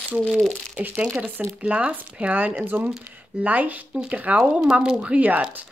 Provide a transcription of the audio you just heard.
So, ich denke, das sind Glasperlen in so einem leichten Grau marmoriert.